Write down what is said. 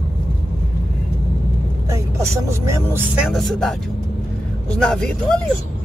Aí, passamos mesmo no centro da cidade. Os navios estão ali.